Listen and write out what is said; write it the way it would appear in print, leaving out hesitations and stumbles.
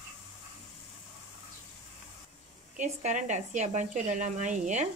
Okey, sekarang dah siap bancuh dalam air ya.